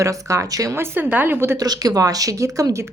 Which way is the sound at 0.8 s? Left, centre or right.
Right.